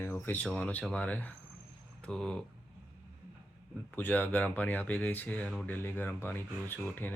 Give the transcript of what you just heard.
Office જવાનું છે મારે, તો પૂજા ગરમ પાણી આપી ગઈ છે અને હું ડેલી ગરમ પાણી પીવું છું ઉઠીને.